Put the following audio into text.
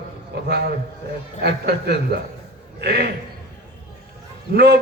কথা একটা স্ট্যান্ডা।